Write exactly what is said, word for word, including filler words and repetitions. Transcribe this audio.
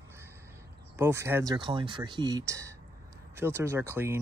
Both heads are calling for heat. Filters are clean.